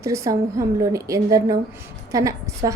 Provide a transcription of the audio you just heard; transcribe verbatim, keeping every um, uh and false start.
సమూహంలోని ఎందరినో తన స్వ.